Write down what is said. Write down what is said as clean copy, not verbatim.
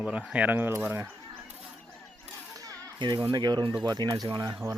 பாருங்கள், இறங்கவே இல்லை பாருங்கள். இதுக்கு வந்து கவர்மெண்ட்டு பார்த்தீங்கன்னா வச்சுக்கோங்களேன், ஒரு